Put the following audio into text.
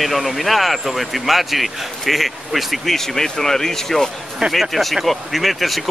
Nominato, ma ti immagini che questi qui si mettono a rischio di mettersi.